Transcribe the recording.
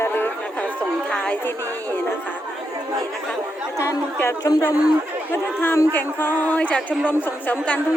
ระลึกนะคะส่งท้ายที่นี่นะคะนี่นะคะ อาจารย์จากชมรมวัฒนธรรมแก่งคอยจากชมรมส่งเสริมการท่อง